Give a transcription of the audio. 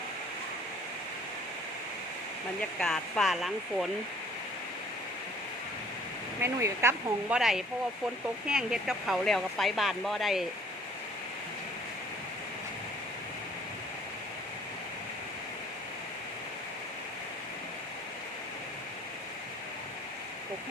บรรยากาศฟ้าหลังฝน แม่นุ่ยก็กลับห้องบ่ได้เพราะว่าฝนตกแห้งเฮ็ดกับเขาวแล้วก็ไปบ้านบ่ได้ ตก